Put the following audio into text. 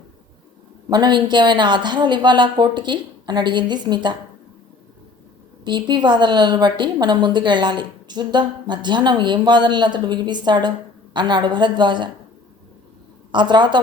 మనం ఇంకేమైనా ఆధారాలు ఇవ్వాలా కోర్టుకి అని అడిగింది స్మిత. పీపీ వాదనలను బట్టి మనం ముందుకెళ్ళాలి. చూద్దాం మధ్యాహ్నం ఏం వాదనలు అతడు వినిపిస్తాడో అన్నాడు భరద్వాజ. ఆ తర్వాత.